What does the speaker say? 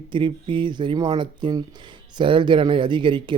திருப்பி செரிமானத்தின் செயல்திறனை அதிகரிக்கிறது.